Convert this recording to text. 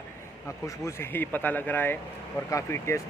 खुशबू से ही पता लग रहा है और काफ़ी टेस्ट।